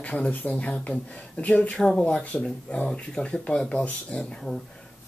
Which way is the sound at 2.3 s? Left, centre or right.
Left.